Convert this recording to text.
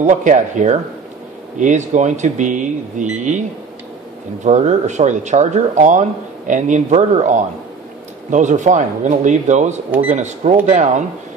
Look at here is going to be the inverter, or sorry, the charger on and the inverter on. Those are fine. We're going to leave those. We're going to scroll down.